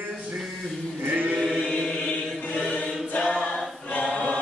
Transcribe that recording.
Jésus.